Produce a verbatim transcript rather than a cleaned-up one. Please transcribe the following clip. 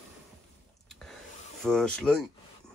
Firstly,